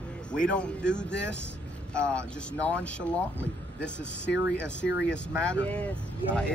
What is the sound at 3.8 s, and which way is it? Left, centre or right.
Speech, left.